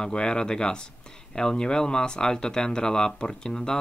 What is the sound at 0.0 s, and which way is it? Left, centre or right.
Speech, left.